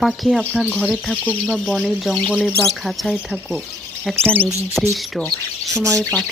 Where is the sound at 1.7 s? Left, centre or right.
Centre.